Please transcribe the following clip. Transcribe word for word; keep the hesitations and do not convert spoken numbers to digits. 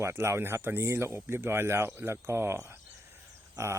หวัดเรานะครับ ตอนนี้เราอบเรียบร้อยแล้ว แล้วก็ อ่า